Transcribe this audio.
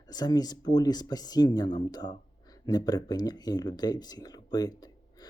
Замість болі спасіння нам дав, не припиняє людей всіх любити.